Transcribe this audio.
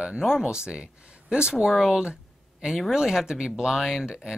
normalcy. This world, and you really have to be blind and